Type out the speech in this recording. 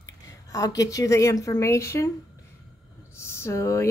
I'll get you the information. So.